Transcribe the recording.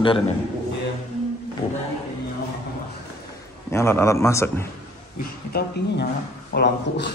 Ini. Ini alat-alat masak nih. Wih, itu apinya nyala. Oh, lampu.